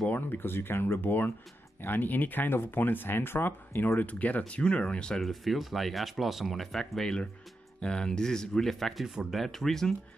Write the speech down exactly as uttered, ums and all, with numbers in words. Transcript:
Because you can reborn any, any kind of opponent's hand trap in order to get a tuner on your side of the field, like Ash Blossom or Effect Veiler, and this is really effective for that reason.